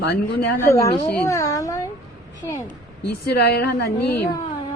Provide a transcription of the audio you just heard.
만군의 하나님이신 왕군의 하나님 이스라엘 하나님.